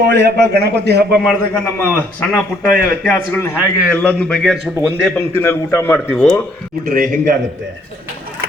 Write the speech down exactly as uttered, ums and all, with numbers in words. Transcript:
ದೀಪಾವಳಿ ಹಬ್ಬ, ಗಣಪತಿ ಹಬ್ಬ ಮಾಡಿದಾಗ ನಮ್ಮ ಸಣ್ಣ ಪುಟ್ಟ ವ್ಯತ್ಯಾಸಗಳನ್ನ ಹೇಗೆ ಎಲ್ಲದನ್ನು ಬಗೆಹರಿಸ್ಬಿಟ್ಟು ಒಂದೇ ಪಂಕ್ತಿನಲ್ಲಿ ಊಟ ಮಾಡ್ತೀವೋ, ಬಿಟ್ರೆ ಹೆಂಗಾಗುತ್ತೆ?